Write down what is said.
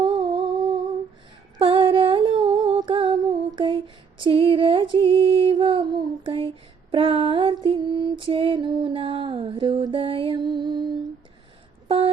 పరలోకముకై చిరజీవముకై ప్రార్థించెను నా హృదయం.